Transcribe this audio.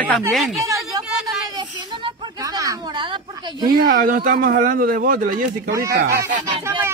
También. Pero yo cuando me defiendo no es porque estoy enamorada, porque yo... Hija, no estamos hablando de vos, de la Jessica ahorita.